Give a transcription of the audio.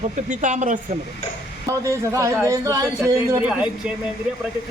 పట్టు పీతాంబర వస్త్రములు. సదా ఆయుక్షేమేంద్రియ ప్రతి.